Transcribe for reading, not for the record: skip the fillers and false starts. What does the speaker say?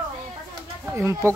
Un poco.